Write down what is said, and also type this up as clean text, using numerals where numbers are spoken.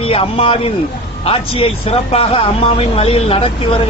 அம்மாவின் ஆட்சியை சிறப்பாக அம்மாவின் வழியில் நடத்தி வருகிற.